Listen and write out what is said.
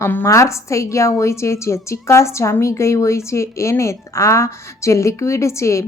Marks થઈ ગયા હોય છે, જે ચિકાસ જામી ગઈ હોય છે, એને આ જે લિક્વિડ છે.